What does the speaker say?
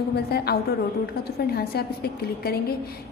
को मिलता है ऑटो रोटेट का। तो फ्रेंड यहाँ से आप इस पर क्लिक करेंगे।